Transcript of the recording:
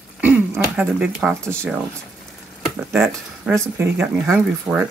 I don't have the big pasta shells, but that recipe got me hungry for it.